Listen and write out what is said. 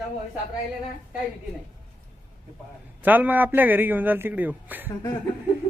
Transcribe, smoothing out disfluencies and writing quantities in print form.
साप राहिले ना, काही भीती नाही. चाल मग, आपल्या घरी घेऊन चाल, तिकडे येऊ.